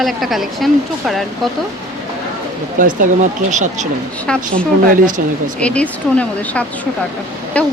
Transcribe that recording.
একটা collection choker, আর কত? Price থাকে মাত্র 700 টাকা। সম্পূর্ণ 700 টাকা। এডি স্টোনের কাজ করা। এডি স্টোনের মধ্যে 700 টাকা। এটা।